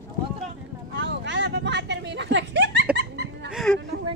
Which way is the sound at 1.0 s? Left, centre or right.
Right.